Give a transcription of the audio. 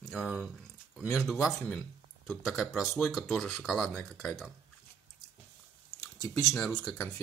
Между вафлями тут такая прослойка, тоже шоколадная какая-то. Типичная русская конфета.